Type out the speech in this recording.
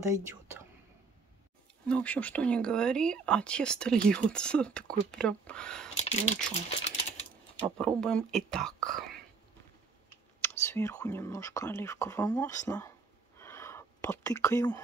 Дойдет. Ну, в общем, что ни говори, а тесто льется. Такой прям, ну что, попробуем и так. Сверху немножко оливкового масла. Потыкаю.